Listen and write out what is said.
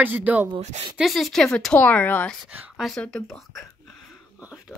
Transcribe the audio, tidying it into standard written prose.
Novels. This is Kefataros. I saw the book of the.